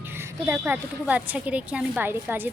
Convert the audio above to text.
তো দেখো, এতটুকু বাচ্চাকে রেখে আমি বাইরে কাজে।